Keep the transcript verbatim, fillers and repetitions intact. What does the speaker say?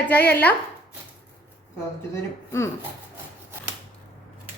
അച്ചായി എല്ലാം സാധിച്ചു തരും. ഉം.